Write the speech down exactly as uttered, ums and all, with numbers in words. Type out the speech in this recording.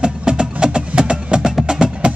(no speech)